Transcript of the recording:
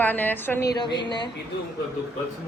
અને શનિ રવિ ને. કીધું તું.